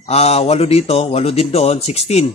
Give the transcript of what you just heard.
8 dito, 8 din doon, 16.